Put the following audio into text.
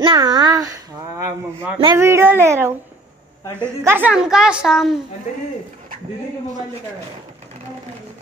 ना। हाँ मम्मा। मैं वीडियो ले रहा हूँ। आंटी जी। कसम कसम। आंटी जी, दीदी के मोबाइल लेकर आए।